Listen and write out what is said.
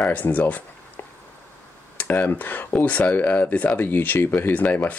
Comparisons of. Also, this other YouTuber whose name I